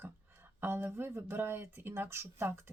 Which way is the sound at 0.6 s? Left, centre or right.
Right.